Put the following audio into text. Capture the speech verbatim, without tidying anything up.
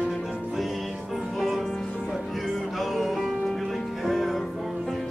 Please the Lord, but you don't really care for music.